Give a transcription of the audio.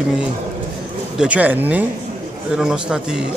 Ultimi decenni erano stati